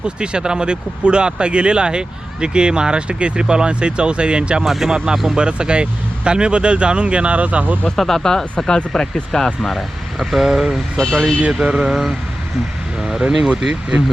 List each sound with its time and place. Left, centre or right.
0.2 s speech: right
4.6 s speech: centre
5.1 s speech: centre
5.4 s speech: right
7.9 s speech: centre
9.6 s speech: centre
10.9 s speech: centre
11.3 s mantra: right
11.7 s speech: right
13.0 s speech: centre